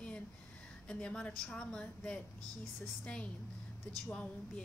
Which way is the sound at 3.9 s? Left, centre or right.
Centre.